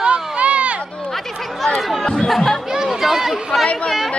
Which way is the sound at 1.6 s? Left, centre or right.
Centre.